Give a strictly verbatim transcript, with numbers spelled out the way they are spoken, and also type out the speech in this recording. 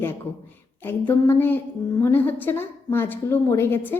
দেখো, একদম মানে মনে হচ্ছে না মাছগুলো মরে গেছে।